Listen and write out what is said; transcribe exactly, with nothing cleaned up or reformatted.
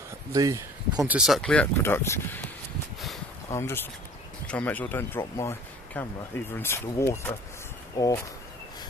The Pontcysyllte Aqueduct. I'm just trying to make sure I don't drop my camera either into the water or